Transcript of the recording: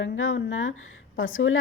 ఉన్న పశువుల.